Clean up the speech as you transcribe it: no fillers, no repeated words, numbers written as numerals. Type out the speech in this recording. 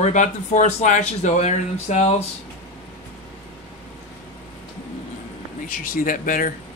Worry about the forward slashes, they'll enter themselves. Make sure you see that better.